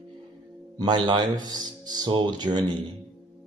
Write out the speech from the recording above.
My life's soul journey.